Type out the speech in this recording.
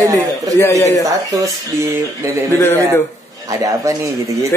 Ini. Terus dia bikin status di BBM itu. Ada apa nih gitu-gitu.